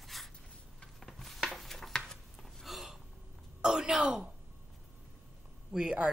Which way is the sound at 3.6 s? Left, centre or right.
Centre.